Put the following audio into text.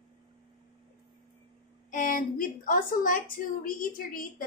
And we'd also like to reiterate that